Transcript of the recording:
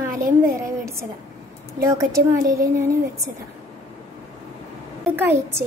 മാലയും വേറെ മേടിച്ചതാണ്. ലോക്കറ്റ് മാലയിൽ ഞാൻ വെച്ചതാണ്. ഇത് കഴിച്ച്.